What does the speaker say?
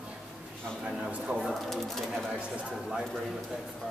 And I was told that they have access to the library with that card.